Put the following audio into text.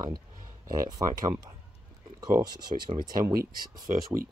Fight Camp course. So it's going to be 10 weeks. The first week